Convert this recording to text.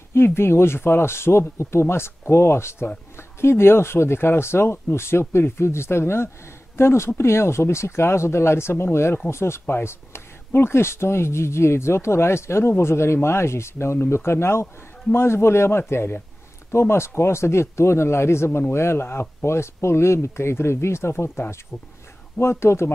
E vim hoje falar sobre o Thomaz Costa, que deu sua declaração no seu perfil de Instagram, dando sua opinião sobre esse caso da Larissa Manoela com seus pais. Por questões de direitos autorais, eu não vou jogar imagens no meu canal, mas vou ler a matéria. Thomaz Costa detona Larissa Manoela após polêmica entrevista ao Fantástico. O ator Thomaz